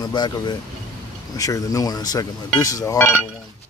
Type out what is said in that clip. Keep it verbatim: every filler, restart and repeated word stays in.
The back of it. I'll show you the new one in a second, but this is a horrible one.